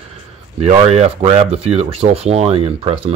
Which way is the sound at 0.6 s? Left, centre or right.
Right.